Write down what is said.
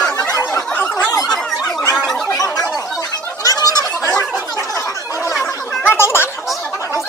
Martha in the back.